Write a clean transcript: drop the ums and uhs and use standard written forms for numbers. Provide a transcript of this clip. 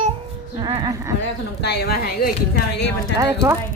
อ่ะ แล้วขนมไก่ว่าให้เอ้ยกินข้าวไม่ได้มัน ได้เลยครับ